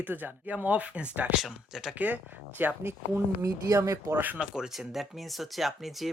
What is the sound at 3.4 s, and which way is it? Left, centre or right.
Speech, right.